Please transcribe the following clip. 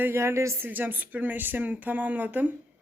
Yerleri sileceğim. Süpürme işlemini tamamladım.